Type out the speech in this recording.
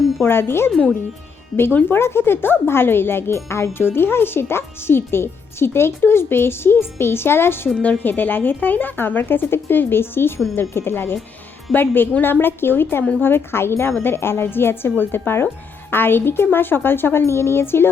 পোড়া দিয়ে মুড়ি। বেগুন পোড়া খেতে তো ভালোই লাগে, আর যদি হয় সেটা শীতে, শীতে একটু বেশি স্পেশাল আর সুন্দর খেতে লাগে, তাই না? আমার কাছে তো একটু বেশি সুন্দর খেতে লাগে। বাট বেগুন আমরা কেউই তেমনভাবে খাই না, আমাদের অ্যালার্জি আছে বলতে পারো। আর এদিকে মা সকাল সকাল নিয়ে নিয়েছিল।